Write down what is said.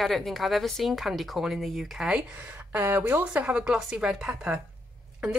I don't think I've ever seen candy corn in the UK. We also have a glossy red pepper. And